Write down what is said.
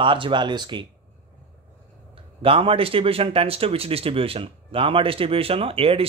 Large వాల్యూస్కి. Gamma distribution tends to which distribution? Gamma distribution A.